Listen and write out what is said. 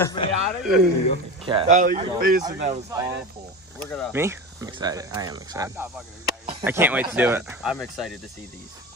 Okay. Tyler, your face in that was awful. We're gonna. Me? I'm excited. I am excited. I can't wait to do it. I'm excited to see these.